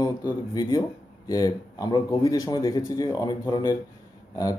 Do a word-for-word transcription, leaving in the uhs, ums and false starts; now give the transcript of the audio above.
Video যে আমরা কোভিডের সময় দেখেছি যে অনেক ধরনের।